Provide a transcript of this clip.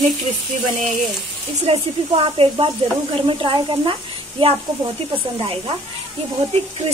इतने क्रिस्पी बने ये। इस रेसिपी को आप एक बार ज़रूर घर में ट्राई करना, ये आपको बहुत ही पसंद आएगा। ये बहुत ही।